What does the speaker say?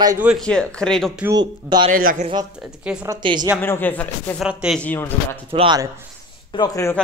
Tra i due credo più Barella che Frattesi, a meno che Frattesi non giocherà titolare. Però credo che